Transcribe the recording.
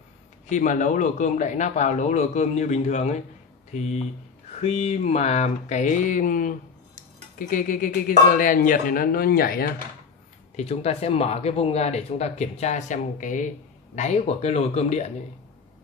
Khi mà nấu nồi cơm, đậy nắp vào nấu nồi cơm như bình thường ấy, thì khi mà cái rơ le nhiệt này nó nhảy ra, thì chúng ta sẽ mở cái vung ra để chúng ta kiểm tra xem cái đáy của cái nồi cơm điện ấy.